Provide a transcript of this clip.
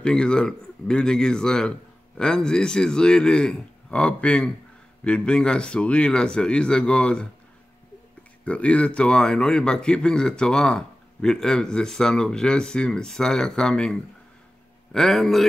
Israel, building Israel. And this is really hoping will bring us to realize there is a God, there is a Torah, and only by keeping the Torah we'll have the son of Jesse, Messiah coming. And